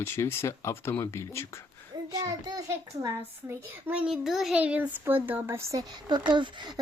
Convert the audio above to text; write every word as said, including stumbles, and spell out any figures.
Получився автомобільчик. Да, дуже класний. Мені дуже він сподобався. Поки.